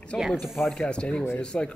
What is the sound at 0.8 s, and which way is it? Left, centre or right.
Speech, centre.